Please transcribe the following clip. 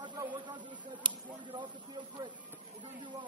Work on defense. We just want to get off the field quick. We're going to do well.